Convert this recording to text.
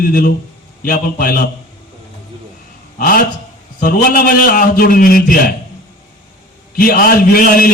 दिलो हे आपण पाहिलात. आज सर्वांना माझ्या हात जोडून विनंती आहे की आज वेळ आलेली.